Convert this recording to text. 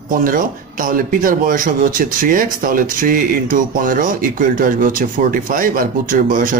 15, তাহলে পিতার বয়স হবে হচ্ছে 3x, তাহলে 3 into 15 equal to আসবে হচ্ছে 45, আর পুত্রের বয়স।